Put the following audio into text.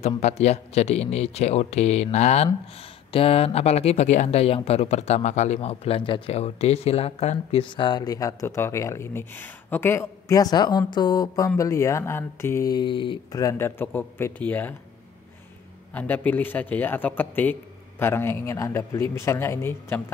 Tempat ya. Jadi ini COD-nan. Dan apalagi bagi Anda yang baru pertama kali mau belanja COD, silakan bisa lihat tutorial ini. Oke, biasa untuk pembelian di beranda Tokopedia, Anda pilih saja ya, atau ketik barang yang ingin Anda beli. Misalnya ini jam.